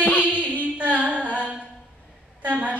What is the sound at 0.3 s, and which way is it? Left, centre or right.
Music, right.